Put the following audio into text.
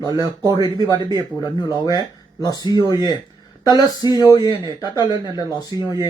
လၢကီၢ်ရ့ၣ်တဘ့ၣ်ဘၣ်တဘ့ၣ်အပူၤဒီးနုာ်လီၤဝဲ လီၤစည်းရုံးရေး, တၢ်လၢစည်းရုံးရေးန့ၣ် တၢ်လၢနလဲၤလီၤစည်းရုံးရေး